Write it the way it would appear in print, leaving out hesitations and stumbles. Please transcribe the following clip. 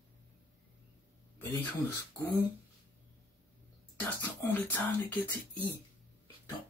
When they come to school, that's the only time they get to eat. The